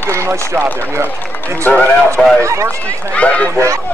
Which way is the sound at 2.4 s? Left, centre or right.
Right.